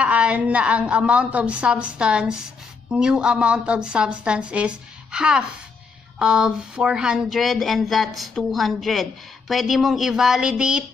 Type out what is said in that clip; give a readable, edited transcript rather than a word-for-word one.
Na ang amount of substance, new amount of substance is half of 400 and that's 200. Pwede mong i-validate.